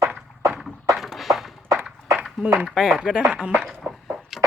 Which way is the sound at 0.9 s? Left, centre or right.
Centre.